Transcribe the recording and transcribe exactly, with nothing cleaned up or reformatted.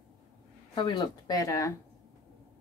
Probably looked better.